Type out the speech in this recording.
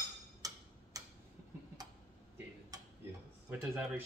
David. Yes. What does every